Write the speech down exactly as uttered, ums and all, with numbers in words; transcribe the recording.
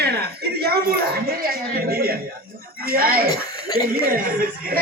இது ஏன் மூளை? இது ஏன்?